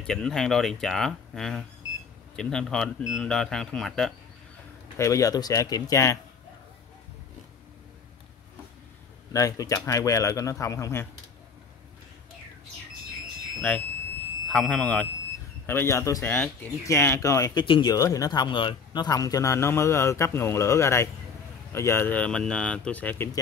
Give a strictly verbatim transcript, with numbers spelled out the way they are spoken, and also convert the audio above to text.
Chỉnh thang đo điện trở, à, chỉnh thang đo, đo thang thông mạch đó. Thì bây giờ tôi sẽ kiểm tra. Đây, tôi chặt hai que lại coi nó thông không ha. Đây, thông ha mọi người. Thì bây giờ tôi sẽ kiểm tra coi cái chân giữa thì nó thông rồi, nó thông cho nên nó mới cấp nguồn lửa ra đây. Bây giờ mình tôi sẽ kiểm tra.